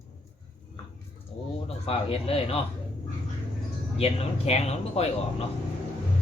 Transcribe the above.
โอ้ต้องฟ้าวเฮ็ดเลยเนาะ เย็นมันแข็งมันไม่ค่อยออกเนาะ